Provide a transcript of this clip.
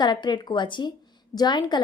కలెక్టరేట్కు వచ్చి జాయింట్.